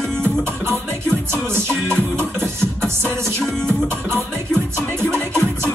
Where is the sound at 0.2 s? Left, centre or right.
Right.